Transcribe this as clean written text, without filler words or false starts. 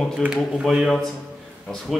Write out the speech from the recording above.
Твоего убоятся. Восходят.